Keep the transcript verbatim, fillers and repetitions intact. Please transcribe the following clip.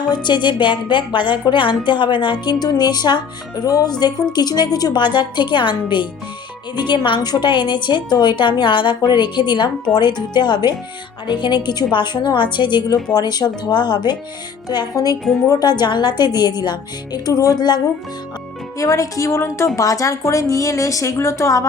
হচ্ছে যে bag bag বাজার করে আনতে হবে না, কিন্তু নেশা রোজ দেখুন কিছু না কিছু বাজার থেকে আনবেই। এদিকে মাংসটা এনেছে, তো এটা আমি আলাদা করে রেখে দিলাম, পরে ধুতে হবে। আর এখানে কিছু বাসনও আছে যেগুলো পরে সব ধোয়া হবে। তো এখন এই কুমড়োটা জানলাতে দিয়ে দিলাম, একটু রোদ লাগুক। এবারে কি বলুন তো, বাজার করে নিয়ে এলে সেগুলো তো আবার।